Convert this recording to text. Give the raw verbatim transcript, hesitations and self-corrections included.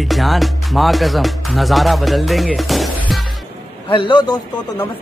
जान माँ कसम नजारा बदल देंगे। हेलो दोस्तों, तो नमस्कार।